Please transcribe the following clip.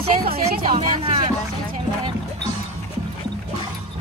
先前面哈，先前面。